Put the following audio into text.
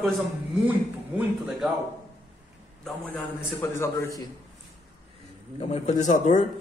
Coisa muito, muito legal. Dá uma olhada nesse equalizador aqui. É um equalizador.